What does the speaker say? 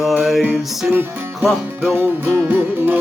eğilsin kahpe olduğunu.